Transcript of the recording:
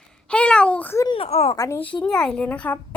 ให้เราขึ้นออกอันนี้ชิ้นใหญ่เลยนะครับ